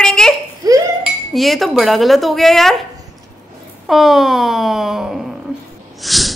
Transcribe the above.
पड़ेंगे। ये तो बड़ा गलत हो गया यार।